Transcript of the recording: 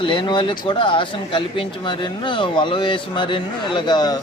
లేని వాళ్ళకి కూడా ఆశను కల్పించి మరిన్ను వల వేసి మరిన్ను ఇలాగా.